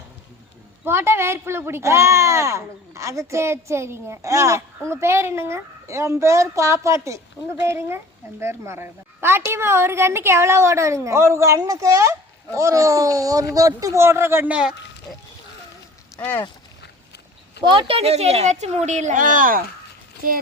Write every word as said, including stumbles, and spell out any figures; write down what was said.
போட்டா வேர்ப்புழு பிடிக்கும். ஆ, அதுக்கு. சரி சரிங்க. நீங்க உங்க பேர் என்னங்க? என் பேர் பாப்பாத்தி. உங்க பேருங்க? என் பேர் மரகதம். பாட்டியம்மா, ஒரு கண்ணுக்கு எவ்வளோ ஓடணுங்க? ஒரு கண்ணுக்கு ஒரு ஒரு தொட்டி போடுற கண்ணு. ஆ. போட்டோன்னு செடி வச்சு மூடிடலாம். ஆ. சரி.